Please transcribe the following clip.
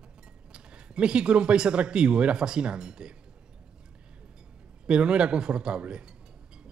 México era un país atractivo, era fascinante, pero no era confortable.